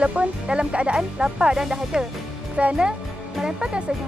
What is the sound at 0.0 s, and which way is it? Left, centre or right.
Speech, right.